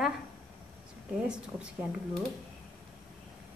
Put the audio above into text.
Okey, cukup sekian dulu.